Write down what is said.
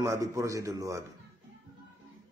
Bi projet de loi bi.